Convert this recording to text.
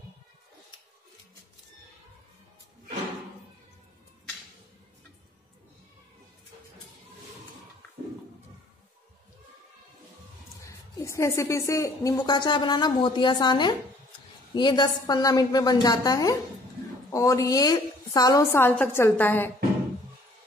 इस रेसिपी से नींबू का अचार बनाना बहुत ही आसान है। ये 10-15 मिनट में बन जाता है और ये सालों साल तक चलता है।